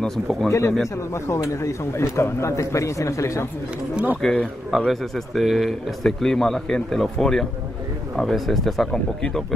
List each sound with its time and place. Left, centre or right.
0.0 s speech: centre
0.5 s a man's voice: left
4.2 s speech: centre
4.6 s speech: centre